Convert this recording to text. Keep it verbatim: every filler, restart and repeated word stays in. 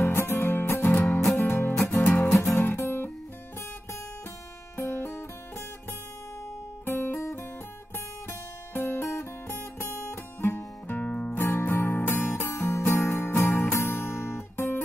(no speech)